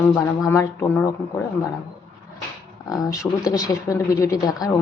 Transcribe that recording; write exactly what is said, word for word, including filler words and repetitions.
আমি বানাবো, আমার একটু অন্যরকম করে আমি বানাবো। শুরু থেকে শেষ পর্যন্ত ভিডিওটি দেখার।